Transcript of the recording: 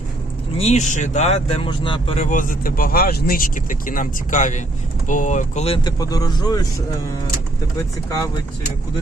Ніші, да, де можна перевозити багаж, нички такі нам цікаві. Бо коли ти подорожуєш, тебе цікавить, куди.